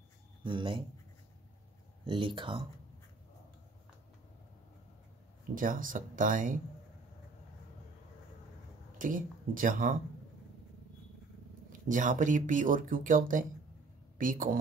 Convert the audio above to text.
में लिखा जा सकता है, ठीक है, जहाँ पर ये P और Q क्या होता है, P,